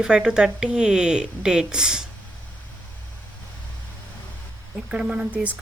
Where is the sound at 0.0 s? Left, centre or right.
Centre.